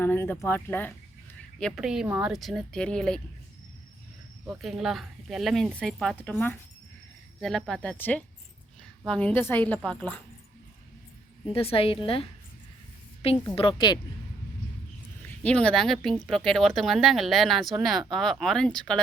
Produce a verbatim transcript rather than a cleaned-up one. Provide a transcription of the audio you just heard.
நான் இந்த பாட்டில் எப்படி மாறுச்சுன்னு தெரியலை. ஓகேங்களா? இப்போ எல்லாமே இந்த சைடு பார்த்துட்டோமா? இதெல்லாம் பார்த்தாச்சு. வாங்க இந்த சைடில் பார்க்கலாம். இந்த சைடில் பிங்க் ப்ரொக்கேட். இவங்க தாங்க பிங்க் ப்ரொக்கேட். ஒருத்தவங்க வந்தாங்கல்ல, நான் சொன்னேன் ஆரஞ்சு கலர்.